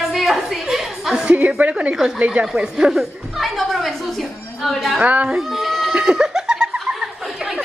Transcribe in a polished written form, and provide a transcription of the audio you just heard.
En vivo, sí. Sí, pero con el cosplay ya puesto. Ay, no, pero me ensucio. Ahora. Ay. Porque mi